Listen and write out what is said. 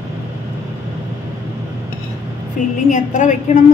Filling എത്ര വെക്കണം.